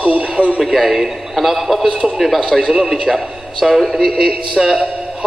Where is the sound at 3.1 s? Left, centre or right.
Centre.